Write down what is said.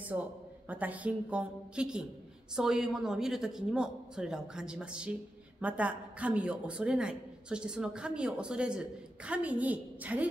争、また貧困、飢饉、そういうものを見るときにもそれらを感じますし、また神を恐れない、そしてその神を恐れず、神にチャレン